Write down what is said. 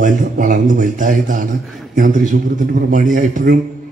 വളർന്ന് വലുതായതാണ്. ഞാൻ തൃശ്ശൂർ പൂരത്തിന്റെ പ്രമാണിയായപ്പോഴും.